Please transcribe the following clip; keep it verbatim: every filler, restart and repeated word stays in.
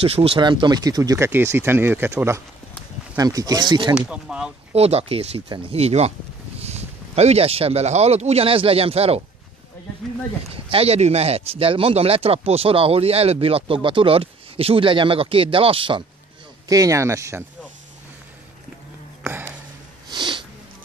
húszra nem tudom, hogy ki tudjuk-e készíteni őket oda. Nem kikészíteni. Oda készíteni, így van. Ha ügyesen vele, hallod? Ugyanez legyen, Feró. Egyedül megyek? Egyedül mehetsz, de mondom, letrappolsz oda, ahol előbbi lattokba, tudod? És úgy legyen meg a két, de lassan. Kényelmesen.